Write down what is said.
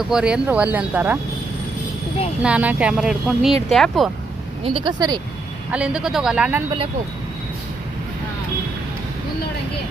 ತಗೋರಿ ಅಂದ್ರೆ ಒಲ್ಲೆ ಅಂತಾರ. ನಾನು ಕ್ಯಾಮ್ರಾ ಹಿಡ್ಕೊಂಡು, ನೀ ಇಡ್ತೀಯ ಅಪ್ಪು? ಹಿಂದಕ್ಕೆ ಸರಿ, ಅಲ್ಲಿ ಹಿಂದಕ್ಕೆ ತಗೋ, ಅಲ್ಲಿ ಅಣ್ಣನ ಬಲ್ಯಕ್ಕೆ ಹೋಗು. ಹಾಂ, ಮುಂದೆ ನೋಡಂಗೆ.